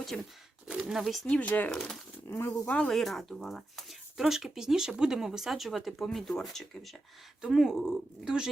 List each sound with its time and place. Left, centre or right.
0.1 s speech: centre
1.3 s speech: left
1.7 s speech: centre
2.2 s speech: left
2.8 s speech: centre
7.4 s speech: centre